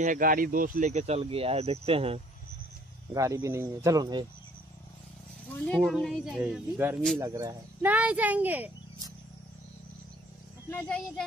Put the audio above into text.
है गाड़ी दोस्त लेके चल गया है, देखते हैं गाड़ी भी नहीं है। चलो ना। बोले हम नहीं जाएंगे अभी। गर्मी लग रहा है। नहीं जाएंगे, अपना जाइए।